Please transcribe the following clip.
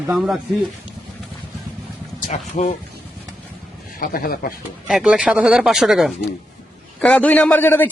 দাম রাখছি 127,500। 1,27,500 টাকা। কাকা, 2 নাম্বার যেটা।